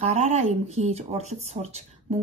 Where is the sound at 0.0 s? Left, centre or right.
Centre.